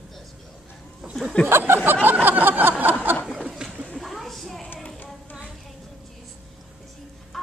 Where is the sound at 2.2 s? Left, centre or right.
Right.